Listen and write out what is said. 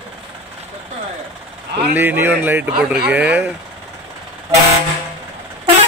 Fully neon light போட்டிருக்கு.